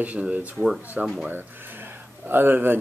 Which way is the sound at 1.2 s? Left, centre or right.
Right.